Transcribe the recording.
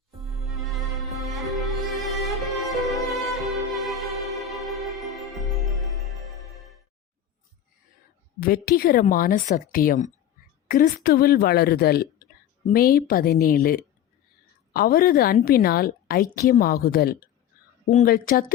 வெற்றிகரமான சத்தியம். கிறிஸ்துவில் வளருதல். மே 17. அவரது அன்பினால் ஐக்கியமாகுதல். உங்கள்.